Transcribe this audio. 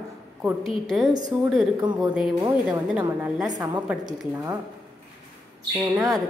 கொட்டிட்டு சூடு இருக்கும்போதேவும் இதை வந்து நம்ம நல்லா சமப்படுத்திக்கலாம். ஏன்னா அது